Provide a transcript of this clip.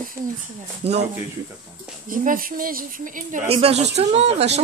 Fumer une cigarette. Non. Ok, je vais t'attendre. J'ai pas fumé, j'ai fumé une de la Eh ben justement, va.